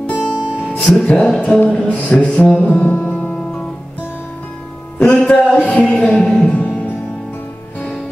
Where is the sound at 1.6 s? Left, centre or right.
Left.